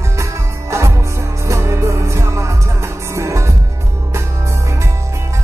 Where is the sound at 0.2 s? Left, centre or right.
Right.